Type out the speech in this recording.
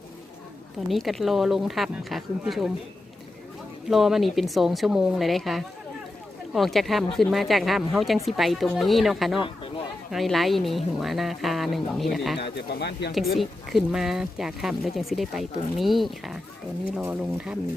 ตอนนี้ก็รอลงถ้ำค่ะ คุณผู้ชม รอมานี่เป็น2 ชั่วโมงเลยได้ค่ะ ออกจากถ้ำขึ้นมาจากถ้ำเฮาจังสิไปตรงนี้เนาะค่ะเนาะไฮไลท์นี่หัวนาคาหนึ่งนี่นะคะ จังสิขึ้นมาจากถ้ำแล้วจังสิได้ไปตรงนี้ค่ะ ตอนนี้รอลงถ้ำ